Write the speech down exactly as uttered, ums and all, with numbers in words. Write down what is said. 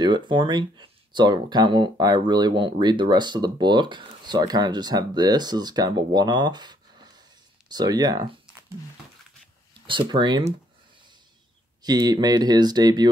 Do it for me. So I kind of won't, I really won't read the rest of the book. So I kind of just have this as kind of a one-off. So yeah. Supreme. He made his debut.